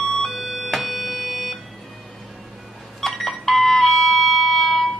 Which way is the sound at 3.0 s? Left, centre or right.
Centre.